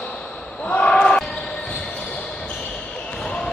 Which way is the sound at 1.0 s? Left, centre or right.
Centre.